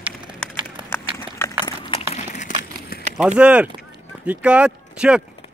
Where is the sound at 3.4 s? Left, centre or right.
Centre.